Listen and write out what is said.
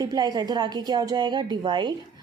Multiply का इधर आके क्या हो जाएगा, डिवाइड।